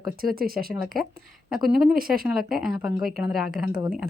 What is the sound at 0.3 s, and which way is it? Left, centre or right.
Speech, right.